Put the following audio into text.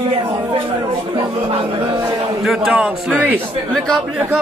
Do a dance, Lewis. Look up, look up.